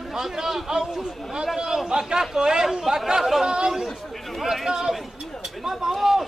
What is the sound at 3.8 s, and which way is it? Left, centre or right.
Chatter, centre.